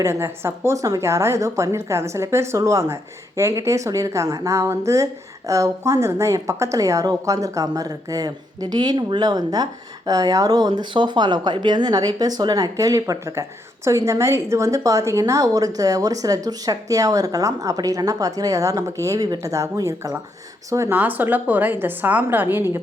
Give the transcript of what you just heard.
போயிடுங்க. சப்போஸ் நமக்கு யாராவது ஏதோ பண்ணியிருக்காங்க, சில பேர் சொல்லுவாங்க, என்கிட்டயே சொல்லியிருக்காங்க, நான் வந்து உட்காந்துருந்தேன், என் பக்கத்தில் யாரோ உட்காந்துருக்கா மாதிரி இருக்குது, திடீர்னு உள்ளே வந்தால் யாரோ வந்து சோஃபாவில் இப்படி வந்து நிறைய பேர் சொல்ல நான் கேள்விப்பட்டிருக்கேன். ஸோ இந்த மாதிரி இது வந்து பார்த்திங்கன்னா ஒரு சில துர்சக்தியாகவும் இருக்கலாம், அப்படி இல்லைன்னா பார்த்திங்கன்னா ஏதாவது நமக்கு ஏவி விட்டதாகவும் இருக்கலாம். ஸோ நான் சொல்ல போகிற இந்த சாம்பிராணியை நீங்கள்